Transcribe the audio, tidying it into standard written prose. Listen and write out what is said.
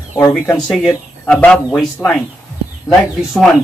Or we can say it above waistline. Like this one.